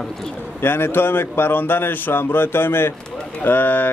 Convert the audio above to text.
یعنی time پراندنش و همراه time.